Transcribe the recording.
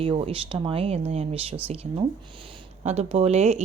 ഇഷ്ടമായി എന്ന് ഞാൻ വിശ്വസിക്കുന്നു. അതുപോലെ.